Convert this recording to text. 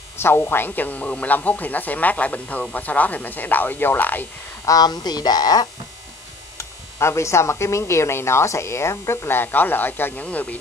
Sau khoảng chừng 10-15 phút thì nó sẽ mát lại bình thường và sau đó thì mình sẽ đội vô lại. Thì để vì sao mà cái miếng gel này nó sẽ rất là có lợi cho những người bị.